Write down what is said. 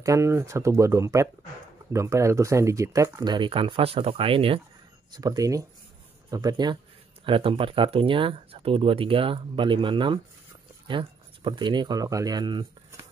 Kan satu buah dompet. Dompet ada tulisan Digitec dari kanvas atau kain ya. Seperti ini dompetnya, ada tempat kartunya 1 2 3 4 5 6 ya. Seperti ini kalau kalian